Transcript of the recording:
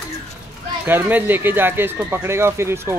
घर में लेके जाके इसको पकड़ेगा और फिर इसको।